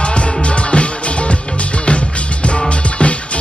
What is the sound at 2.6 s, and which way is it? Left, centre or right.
Music, left.